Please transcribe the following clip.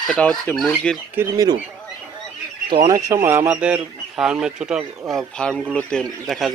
সেটা হচ্ছে মুরগির কৃমি রোগ। তো অনেক সময় আমাদের ফার্মে, ছোট ফার্মগুলোতে দেখা